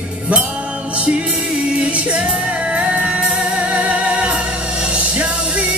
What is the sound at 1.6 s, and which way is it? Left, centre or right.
Music, right.